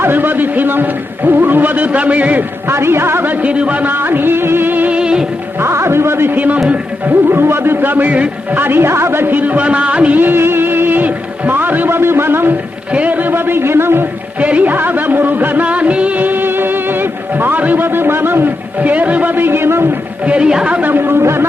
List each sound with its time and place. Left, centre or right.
0.0 s music: right
2.6 s music: right
3.9 s music: right
4.9 s music: centre
5.5 s music: right
6.3 s speech: right
7.0 s music: right
8.5 s music: right
10.2 s speech: right
12.9 s music: right
14.3 s music: right
20.2 s speech: centre
20.9 s music: right